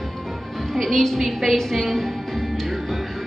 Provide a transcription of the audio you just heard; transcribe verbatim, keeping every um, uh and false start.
It needs to be facing.